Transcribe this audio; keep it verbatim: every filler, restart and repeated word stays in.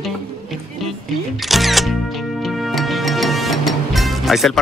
Ahí está el